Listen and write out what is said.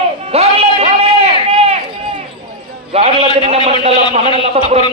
గార్లదిన్నె మండలం అనంతపురం.